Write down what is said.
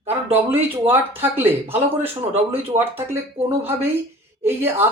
কারণ WH word থাকলে, ভালো করে শোনো, ডব্লিউএইচ ওয়ার্ড থাকলে কোনোভাবেই এই যে।